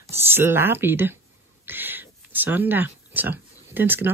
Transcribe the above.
Slap i det. Sådan der. Så den skal nok.